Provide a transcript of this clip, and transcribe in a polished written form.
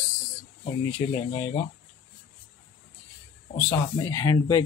और नीचे लहंगा आएगा और साथ में हैंडबैग।